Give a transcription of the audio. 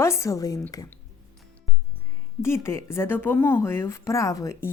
Василинки. Діти, за допомогою вправи.